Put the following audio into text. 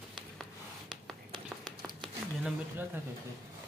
जन्म मिल रहा था कैसे?